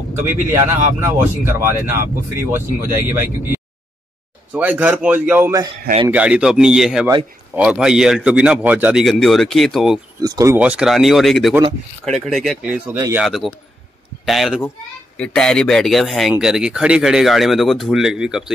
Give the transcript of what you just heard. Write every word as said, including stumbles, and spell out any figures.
कभी भी ले आना आप ना, वॉशिंग करवा लेना, आपको फ्री वॉशिंग हो जाएगी भाई। क्योंकि सो भाई घर पहुंच गया हूँ मैं एंड गाड़ी तो अपनी ये है भाई। और भाई ये अल्टो भी ना बहुत ज़्यादा गंदी हो रखी है, तो उसको भी वॉश करानी है। और एक देखो ना खड़े खड़े क्या क्लेश हो गया, यहाँ देखो टायर, देखो ये टायर ही बैठ गया हैंग करके, खड़ी खड़े गाड़ी में देखो धूल लगी हुई कब से।